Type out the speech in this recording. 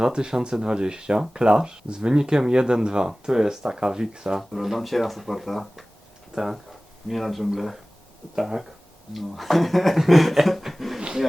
2020 Clash z wynikiem 1-2. Tu jest taka wiksa. Dobra, dam cię na supporta. Tak. Mnie na dżunglę. Tak. No. Nie.